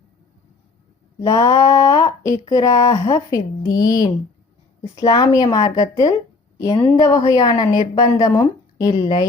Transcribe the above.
லா இக்ராஹ ஃபித்தீன். இஸ்லாமிய மார்க்கத்தில் எந்த வகையான நிர்பந்தமும் இல்லை.